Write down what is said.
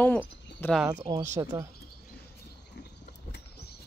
Stroomdraad oansette.